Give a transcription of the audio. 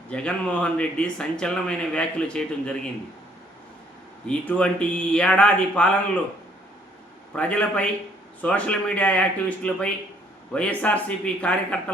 జగన్మోహన్ రెడ్డి సంచలనమైన వ్యాఖ్యలు చేయటం జరిగింది. ఇటువంటి ఈ ఏడాది పాలనలో ప్రజలపై, సోషల్ మీడియా యాక్టివిస్టులపై, వైఎస్ఆర్సీపీ కార్యకర్తల.